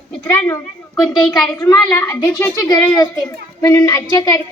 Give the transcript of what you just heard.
मित्रांनो, कोणत्याही कार्यक्रमाला अध्यक्षाची गरज असते, म्हणून आजच्या कार्यक्रम.